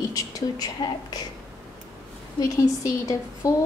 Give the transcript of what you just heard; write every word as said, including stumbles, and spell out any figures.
To check. We can see the full.